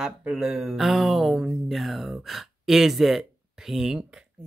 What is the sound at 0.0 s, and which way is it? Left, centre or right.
Speech, centre.